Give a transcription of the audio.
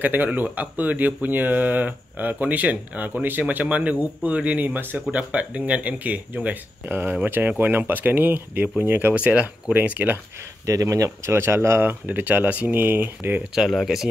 Kita tengok dulu apa dia punya condition. Condition macam mana rupa dia ni masa aku dapat dengan MK. Jom guys. Macam yang korang nampak sekarang ni, dia punya cover set lah kurang sikit lah. Dia ada banyak calar-calar, dia ada calar sini, dia calar kat sini.